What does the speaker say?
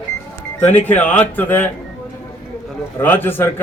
ತನಿಖೆ ಆಗ್ತದೆ. ರಾಜ್ಯ ಸರ್ಕಾರ.